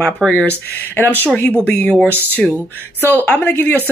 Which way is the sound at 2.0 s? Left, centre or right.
Right.